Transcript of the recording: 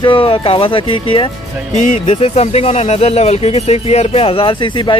जो कावासाकी की है कि this is something on another level, क्योंकि 6 गियर पे 1000 सीसी बाइक।